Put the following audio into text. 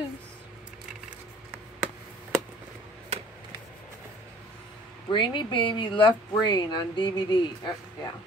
Brainy Baby Left Brain on DVD. Yeah.